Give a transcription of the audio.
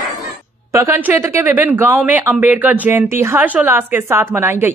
प्रखंड क्षेत्र के विभिन्न गांवों में अंबेडकर जयंती हर्षोल्लास के साथ मनाई गई।